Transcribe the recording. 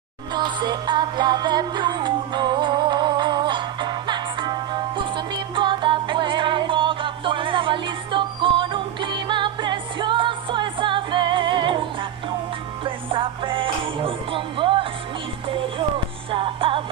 No se habla de Bruno. Más, justo en mi boda fue. Todo estaba listo con un clima precioso esa vez. Una nube esa vez. Con voz misteriosa.